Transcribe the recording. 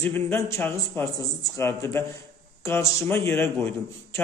Cibindən kağız parçası çıxardı və qarşıma yerə qoydu.